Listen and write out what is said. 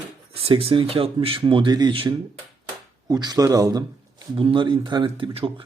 8260 modeli için uçlar aldım. Bunlar internette birçok